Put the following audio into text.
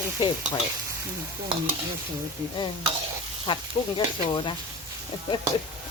รุงเทพข่อย กุ้งยโสติ เออ ผัดกุ้งยโสนะ